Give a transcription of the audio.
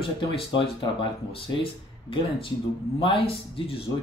Já tenho uma história de trabalho com vocês, garantindo mais de 18